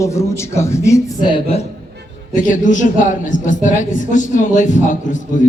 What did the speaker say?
В ручках від себе. Таке дуже гарне. Постарайтесь, хочете, вам лайфхак розповім.